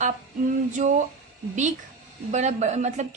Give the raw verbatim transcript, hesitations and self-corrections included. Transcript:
आप जो बिग बड़ा, मतलब।